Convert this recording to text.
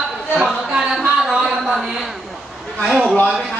เสื้อของน้องกันนะ500ครับตอนนี้ มีใครให้600ไหมครับ